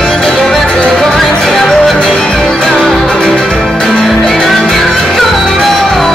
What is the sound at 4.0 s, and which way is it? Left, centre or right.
Music, centre.